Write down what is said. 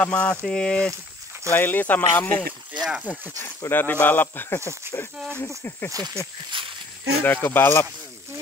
Sama si Laili sama Amung. Ya. Udah dibalap. Udah kebalap.